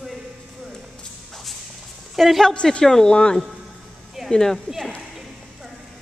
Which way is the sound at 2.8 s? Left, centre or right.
Centre.